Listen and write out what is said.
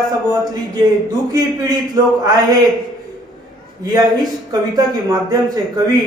सभोवताली जे दुखी पीड़ित लोग आहेत, या इस कविता के माध्यम से कवि।